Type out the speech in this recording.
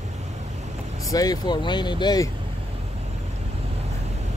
Save for a rainy day.